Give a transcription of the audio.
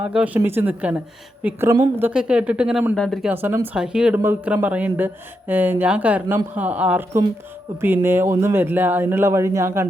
ആകെ വിഷമിച്ച് നിൽക്കുകയാണ്. വിക്രമും ഇതൊക്കെ കേട്ടിട്ട് ഇങ്ങനെ മിണ്ടാണ്ടിരിക്കുക. അവസാനം സഹി ഇടുമ്പോൾ വിക്രം പറയുന്നുണ്ട്, ഞാൻ കാരണം ആർക്കും പിന്നെ ഒന്നും വരില്ല, അതിനുള്ള വഴി ഞാൻ.